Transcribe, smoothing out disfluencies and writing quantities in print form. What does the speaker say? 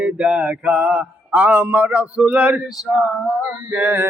দেখা আমার রাসূলের সঙ্গে।